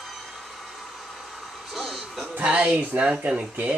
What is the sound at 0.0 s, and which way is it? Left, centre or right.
Vehicle, centre.